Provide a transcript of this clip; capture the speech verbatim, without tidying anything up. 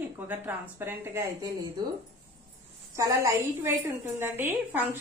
ఎక్కువగా ట్రాన్స్పరెంట్ గా అయితే లేదు. చాలా లైట్ వెయిట్ ఉంటుందండి. ఫంక్షన్.